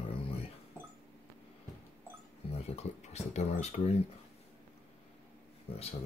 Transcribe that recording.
Only. And if I click press the demo screen, that's how.